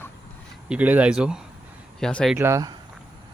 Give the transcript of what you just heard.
इकडे जायचो ह्या साईडला.